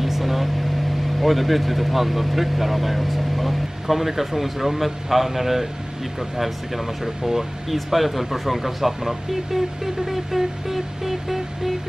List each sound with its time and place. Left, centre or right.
0.0 s vehicle: centre
1.2 s speech: centre